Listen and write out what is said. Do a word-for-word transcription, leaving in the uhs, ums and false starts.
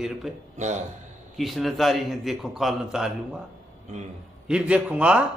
सिर पे। हाँ। किसने तारी है देखो, काल न तार लूंगा। हम्म। फिर देखूंगा।